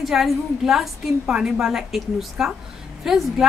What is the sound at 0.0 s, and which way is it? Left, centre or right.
A woman's voice, centre.